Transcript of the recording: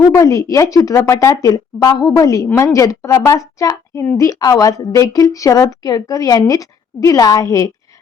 बाहुबली या चित्रपटातील बाहुबली म्हणजेच प्रभासचा हिंदी आवाज देखील शरद केळकर यांनीच दिला आहे.